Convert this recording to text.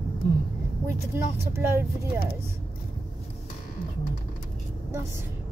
We did not upload videos. That's right. That's.